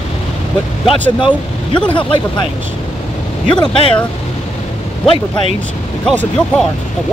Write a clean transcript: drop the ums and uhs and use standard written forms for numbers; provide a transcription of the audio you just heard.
But God said, no, you're going to have labor pains. You're going to bear labor pains because of your part of what